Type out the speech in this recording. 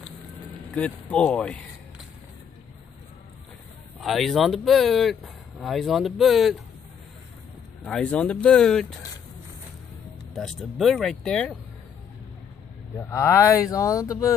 Good boy. Eyes on the bird. Eyes on the bird. Eyes on the bird. That's the bird right there. Your eyes on the bird.